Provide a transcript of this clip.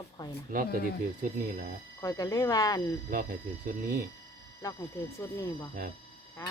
ข่อยนะ ล็อกก็สิถือชุดนี้แหละ ข่อยก็เลยว่าอั่น ล็อกให้ถือชุดนี้ ล็อกให้ถือสุดนี่บ่ ครับ สา